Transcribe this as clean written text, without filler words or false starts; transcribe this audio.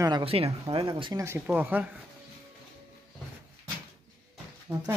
La cocina, a ver la cocina si puedo bajar. Acá.